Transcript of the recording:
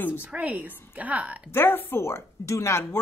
Praise God. Therefore, do not